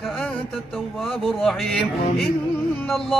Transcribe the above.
أنت التواب الرحيم. إن الله.